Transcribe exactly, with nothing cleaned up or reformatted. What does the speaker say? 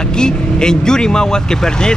Aquí en Yurimaguas, que pertenece